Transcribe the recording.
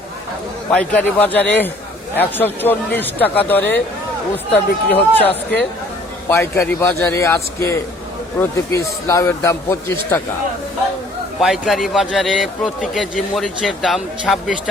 পাইকারি বাজারে 140 টাকা দরে উস্তা বিক্রি হচ্ছে আজকে। পাইকারি বাজারে আজকে প্রতি পিস লাউয়ের দাম 25 টাকা। পাইকারি বাজারে প্রতি কেজি মরিচের দাম 26।